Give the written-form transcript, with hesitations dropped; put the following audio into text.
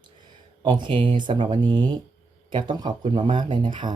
โอเคสำหรับวันนี้แก๊ปต้องขอบคุณมากๆเลยนะคะ